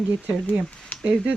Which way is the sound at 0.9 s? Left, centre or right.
Left.